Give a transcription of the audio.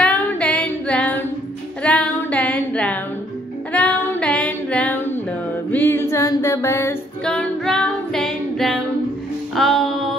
Round and round, round and round, round and round. The wheels on the bus gone round and round, all.